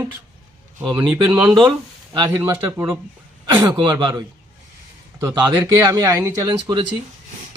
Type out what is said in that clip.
নিপেন মণ্ডল আর headmaster Pranab Kumar Barui. তো তাদেরকে আমি আইনি চ্যালেঞ্জ করেছি।